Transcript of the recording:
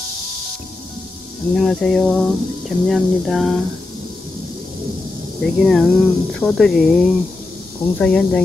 안녕하세요. 겸야입니다. 여기는 소들이 공사 현장.